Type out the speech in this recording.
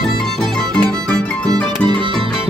(no speech)